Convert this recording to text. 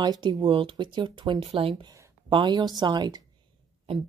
5D world with your twin flame by your side and